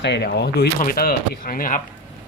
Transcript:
เคเดี๋ยวดูที่คอมพิวเตอร์อีกครั้งนึงครับ